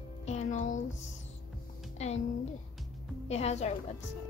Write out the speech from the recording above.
Annals, and it has our website.